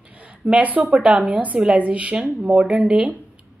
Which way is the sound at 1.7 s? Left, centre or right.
Right.